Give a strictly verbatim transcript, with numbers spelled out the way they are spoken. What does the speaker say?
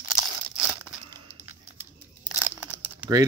Great.